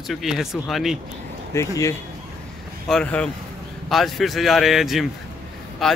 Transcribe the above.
चुकी है सुहानी, देखिए। और हम आज फिर से जा रहे हैं जिम। आज।